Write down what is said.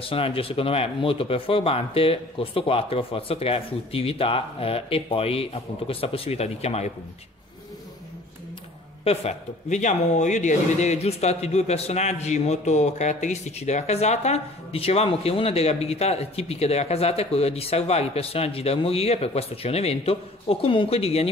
Personaggio secondo me molto performante, costo 4, forza 3, furtività e poi appunto questa possibilità di chiamare punti. Perfetto, vediamo, io direi di vedere giusto altri due personaggi molto caratteristici della casata. Dicevamo che una delle abilità tipiche della casata è quella di salvare i personaggi dal morire, per questo c'è un evento, o comunque di rianimare.